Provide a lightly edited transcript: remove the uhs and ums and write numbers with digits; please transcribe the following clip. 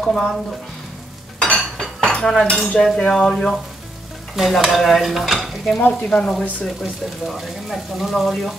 Raccomando, non aggiungete olio nella padella, perché molti fanno questo errore, che mettono l'olio.